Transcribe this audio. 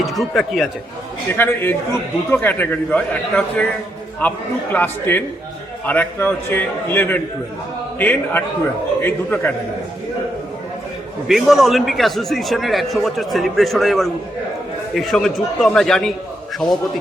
Age গ্রুপটা কি আছে? এখানে এজ গ্রুপ দুটো ক্যাটাগরি হয়, একটা হচ্ছে up to class 10 আর একটা হচ্ছে 11-12। 10 আর 12, এই দুটো ক্যাটাগরি। বেঙ্গল অলিম্পিক অ্যাসোসিয়েশনের 100 বছর সেলিব্রেশনে এবার এর সঙ্গে যুক্ত আমরা জানি সভাপতি।